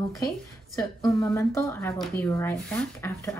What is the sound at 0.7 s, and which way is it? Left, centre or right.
Speech, centre.